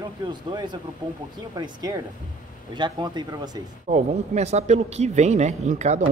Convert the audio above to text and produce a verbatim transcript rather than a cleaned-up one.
Viram que os dois agrupou um pouquinho para a esquerda? Eu já conto aí pra vocês. Ó, vamos começar pelo que vem, né, em cada um.